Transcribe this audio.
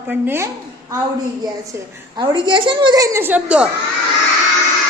આપણને આવડી ગયા છે. આવડી ગયા છે ને બધાને શબ્દો?